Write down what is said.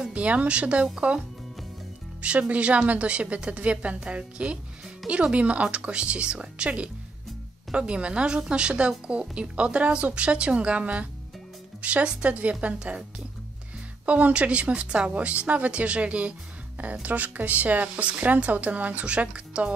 Wbijamy szydełko, przybliżamy do siebie te dwie pętelki i robimy oczko ścisłe, czyli robimy narzut na szydełku i od razu przeciągamy przez te dwie pętelki. Połączyliśmy w całość, nawet jeżeli troszkę się poskręcał ten łańcuszek, to